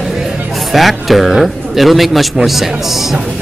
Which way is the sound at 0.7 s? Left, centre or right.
Centre.